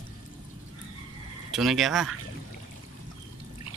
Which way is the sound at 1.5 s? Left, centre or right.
Centre.